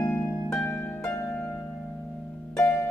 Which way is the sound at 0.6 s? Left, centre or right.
Left.